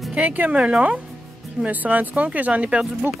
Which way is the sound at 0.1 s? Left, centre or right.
Right.